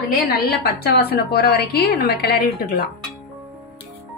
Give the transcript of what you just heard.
அதுலேயே நல்ல பச்சை வாசனை போகிற வரைக்கும் நம்ம கிளறி விட்டுக்கலாம்.